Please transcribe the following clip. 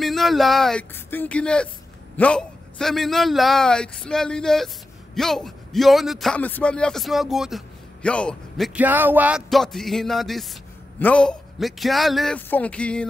Me no like stinkiness. No, say me no like smelliness. Yo, you only time me smell, me have to smell good. Yo, me can't walk dirty in a this. No, me can't live funky in.